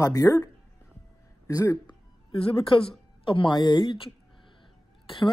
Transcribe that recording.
My beard? Is it because of my age? Can